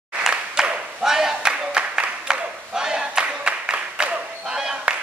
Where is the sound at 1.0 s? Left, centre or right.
Centre.